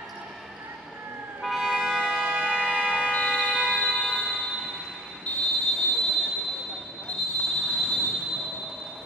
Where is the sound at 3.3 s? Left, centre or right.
Centre.